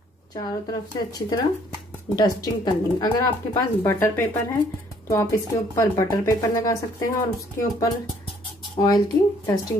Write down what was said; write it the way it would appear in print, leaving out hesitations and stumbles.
चारों तरफ से अच्छी तरह डस्टिंग कर लेंगे। अगर आपके पास बटर पेपर है तो आप इसके ऊपर बटर पेपर लगा सकते हैं और उसके ऊपर ऑयल की डस्टिंग।